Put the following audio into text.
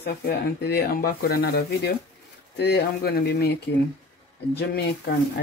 Safiyah, and today I'm back with another video. Today I'm going to be making a Jamaican